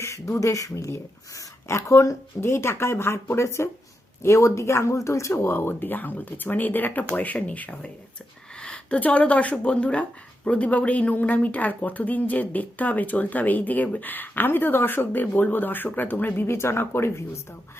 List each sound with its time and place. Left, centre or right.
0.0 s speech: left
2.4 s speech: left
5.5 s a woman's voice: left
8.6 s a sound: centre
9.0 s a woman's voice: left
16.6 s speech: left